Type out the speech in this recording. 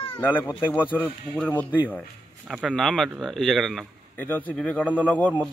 নাহলে প্রত্যেক বছর পুকুরের মধ্যেই হয়। আপনার নাম আর এই জায়গাটার নাম? এটা হচ্ছে বিবেকানন্দ নগর।